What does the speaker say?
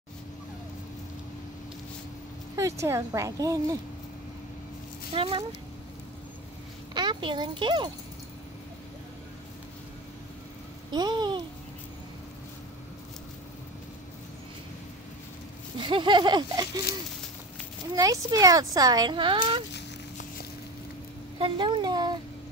Whose tail's wagging? Hi, Mama. I'm feeling good. Yay. Nice to be outside, huh? Hello, Lola.